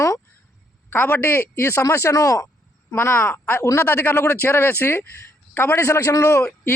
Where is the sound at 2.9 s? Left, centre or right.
Left.